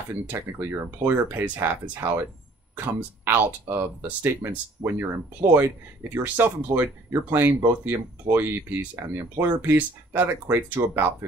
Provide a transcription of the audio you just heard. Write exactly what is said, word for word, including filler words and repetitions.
And technically your employer pays half is how it comes out of the statements when you're employed. If you're self-employed, you're paying both the employee piece and the employer piece. That equates to about